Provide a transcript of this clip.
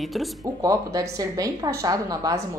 O copo deve ser bem encaixado na base.